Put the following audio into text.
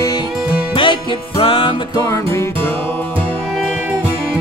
Make it from the corn we grow.